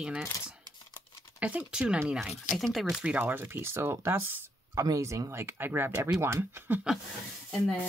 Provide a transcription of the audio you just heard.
In it, I think $2.99. I think they were $3 a piece, so that's amazing. Like, I grabbed every one. And then